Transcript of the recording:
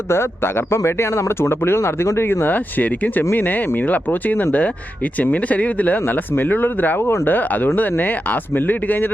തകർപ്പൻ വേട്ടയാണ് നമ്മുടെ ചൂണ്ടപ്പുള്ളികൾ നടത്തിക്കൊണ്ടിരിക്കുന്നത്. ശരിക്കും ചെമ്മീനെ മീനുകൾ അപ്രോച്ച് ചെയ്യുന്നുണ്ട്. ഈ ചെമ്മീന്റെ ശരീരത്തിൽ നല്ല സ്മെല്ലുള്ളൊരു ദ്രാവകമുണ്ട്. അതുകൊണ്ട് തന്നെ ആ സ്മെല്ല് കിട്ടിക്കഴിഞ്ഞിട്ട്.